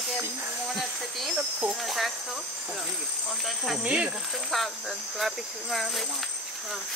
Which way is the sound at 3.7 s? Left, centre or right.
Centre.